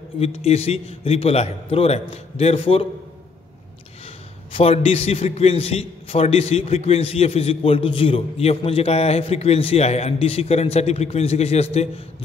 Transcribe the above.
With AC ripple आहे, बरोबर आहे. Therefore, for DC frequency F is equal to zero. F म्हणजे काय आहे? फ्रिक्वेन्सी आहे. आणि DC करंटसाठी फ्रिक्वेन्सी कशी असते?